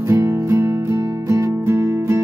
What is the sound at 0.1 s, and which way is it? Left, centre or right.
Music, right.